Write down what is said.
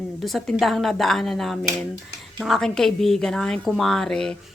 Doon sa tindahang nadaanan namin ng aking kaibigan, ng aking kumare.